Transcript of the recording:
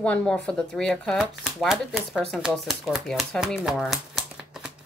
One more for the Three of Cups. Why did this person ghost the Scorpio? Tell me more.